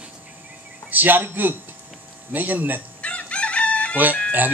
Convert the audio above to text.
Sia nuku mei ennet pwe ami